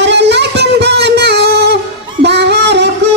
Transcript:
Latrine ବନାଅ, ବାହାରକୁ।